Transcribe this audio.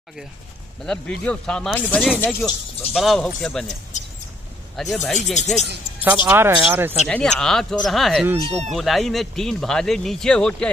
मतलब वीडियो सामान्य बने न जो बड़ा होके बने। अरे भाई जैसे सब आ रहा है, आ रहा है सर। नहीं, आ तो रहा है। वो गोलाई में 3 भाले नीचे होते।